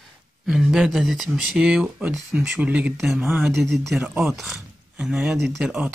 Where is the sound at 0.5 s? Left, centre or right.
Centre.